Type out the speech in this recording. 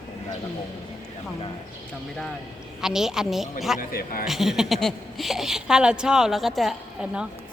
องค์ใดสักองค์จำไม่ได้ จำไม่ได้ อันนี้ ถ้า ต้องไปดูในเสภาอีกทีนึงครับ ถ้าเราชอบเราก็จะเนาะ